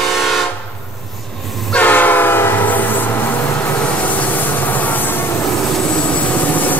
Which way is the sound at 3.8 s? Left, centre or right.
Left.